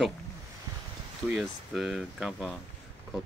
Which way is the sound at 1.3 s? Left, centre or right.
Centre.